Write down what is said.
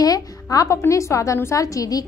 है। आप अपने स्वाद अनुसार चीनी।